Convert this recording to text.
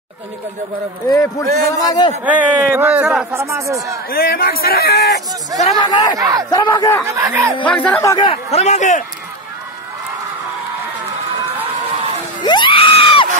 ए पुढे मागे, ए मागे, ए माग सरा, सरा मागे, सरा मागे, माग सरा, मागे, सरा मागे.